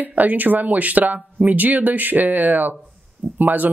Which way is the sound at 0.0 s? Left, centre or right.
Right.